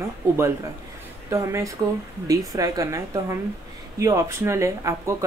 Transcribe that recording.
उबल रहा है, तो हमें इसको डीप फ्राई करना है। तो हम ये ऑप्शनल है, आपको।